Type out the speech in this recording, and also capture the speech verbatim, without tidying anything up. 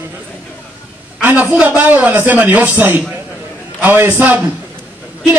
Anafunga bao wanasema ni offside, hawahesabu.